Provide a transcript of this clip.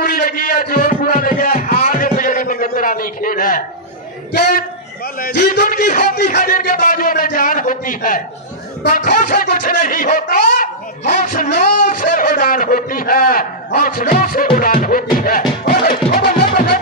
पूरी लगी है, जोर पूरा लगे, हार जीत जेह्ड़ी मुकद्दरां दी खेड है। कि जीत उनकी होती है जिनके बाजुओं में जान होती है, पंखों से कुछ नहीं होता, हौसलों से उड़ान होती है, हौसलों से उड़ान होती है। ओए, ओ बल्ले, बल्ले।